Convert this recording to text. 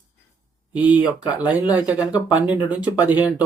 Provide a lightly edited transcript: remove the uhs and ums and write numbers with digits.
ఈ యొక్క లైన్లో అయితే కనుక 12 నుంచి 15.